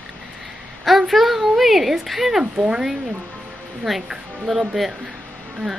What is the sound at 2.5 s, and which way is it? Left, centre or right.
Speech, right.